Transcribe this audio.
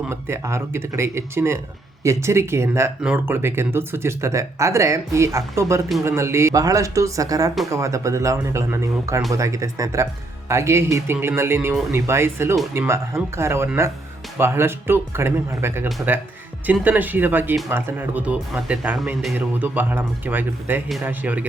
ಮತ್ತು ಆರೋಗ್ಯದ ಕಡೆ ಹೆಚ್ಚಿನ ಎಚ್ಚರಿಕೆಯನ್ನು ನೋಡ್ಕೊಳ್ಬೇಕೆಂದು ಸೂಚಿಸ್ತದೆ. ಆದರೆ ಈ ಅಕ್ಟೋಬರ್ ತಿಂಗಳಿನಲ್ಲಿ ಬಹಳಷ್ಟು ಸಕಾರಾತ್ಮಕವಾದ ಬದಲಾವಣೆಗಳನ್ನು ನೀವು ಕಾಣ್ಬೋದಾಗಿದೆ ಸ್ನೇಹಿತರೆ. ಹಾಗೆಯೇ ಈ ತಿಂಗಳಿನಲ್ಲಿ ನೀವು ನಿಭಾಯಿಸಲು ನಿಮ್ಮ ಅಹಂಕಾರವನ್ನು ಬಹಳಷ್ಟು ಕಡಿಮೆ ಮಾಡಬೇಕಾಗಿರ್ತದೆ. ಚಿಂತನಶೀಲವಾಗಿ ಮಾತನಾಡುವುದು ಮತ್ತು ತಾಳ್ಮೆಯಿಂದ ಇರುವುದು ಬಹಳ ಮುಖ್ಯವಾಗಿರ್ತದೆ ಈ ರಾಶಿಯವರಿಗೆ.